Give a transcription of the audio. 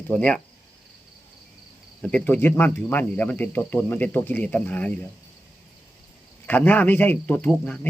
ตัวเนี้ย มันเป็นตัวยึดมั่นถือมั่นอยู่แล้ว มันเป็นตัวตนมันเป็นตัวกิเลสตัณหาอยู่แล้ว ขันธ์ห้าไม่ใช่ตัวทุกข์นะ